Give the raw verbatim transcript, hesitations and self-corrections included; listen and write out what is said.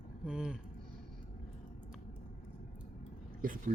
음. 그래서.